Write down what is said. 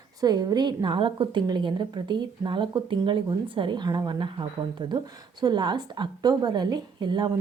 So every 4 ತಿಂಗಳಿಗೆ, ಅಂದರೆ ಪ್ರತಿ 4 ತಿಂಗಳಿಗೆ ಒಂದು ಸಾರಿ ಹಣವನ್ನು ಹಾಕುವಂಥದ್ದು. ಸೊ ಲಾಸ್ಟ್ ಅಕ್ಟೋಬರಲ್ಲಿ ಎಲ್ಲ ಒಂದು.